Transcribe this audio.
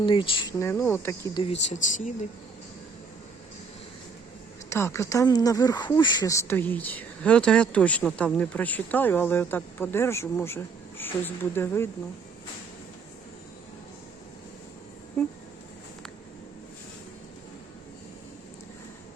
Ну, такі, дивіться, ціни. Так, а там наверху ще стоїть. От я точно там не прочитаю, але отак подержу, може, щось буде видно.